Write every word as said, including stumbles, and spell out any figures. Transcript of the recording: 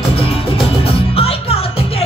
Aikaa tekee.